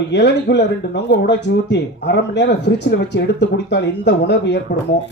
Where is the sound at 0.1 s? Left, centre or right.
Left.